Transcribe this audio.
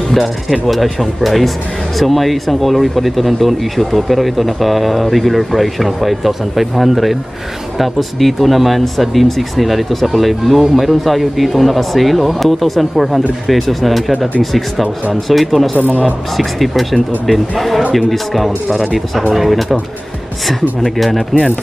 Dahil wala siyang price. So may isang colorway pa dito ng Don Issue 2, pero ito naka regular price siya ng 5,500. Tapos dito naman sa Dim 6 nila dito sa kulay blue, mayroon tayo dito naka-sale, oh, 2,400 pesos na lang siya, dating 6,000. So ito nasa mga 60% off din yung discount para dito sa colorway na to. Sa mga naghanap niyan.